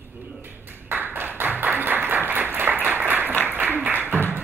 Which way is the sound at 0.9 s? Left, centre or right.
Right.